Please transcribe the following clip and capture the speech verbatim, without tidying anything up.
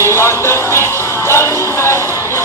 On the beach,